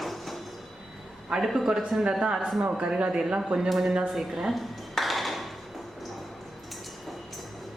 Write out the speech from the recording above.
அடுப்பு குறைச்சிருந்தா தான் அரிசி மாவு கருகாது. எல்லாம் கொஞ்சம் கொஞ்சம் தான் சேர்க்குறேன்.